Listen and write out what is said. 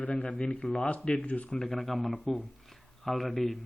విధంగా దీనికి last date చూసుకుంటే కనుక మనకు ఆల్రెడీ.